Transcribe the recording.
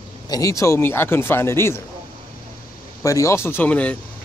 And he told me I couldn't find it either. But he also told me that